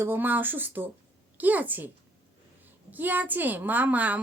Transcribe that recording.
দেবো, মা অসুস্থ, কি আছে কি আছে, মা।